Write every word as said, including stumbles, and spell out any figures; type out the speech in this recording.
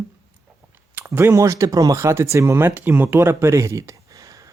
Ви можете промахати цей момент і мотора перегріти.